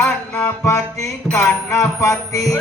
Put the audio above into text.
Ganapati Ganapati.